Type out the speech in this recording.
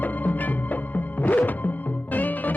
(no speech)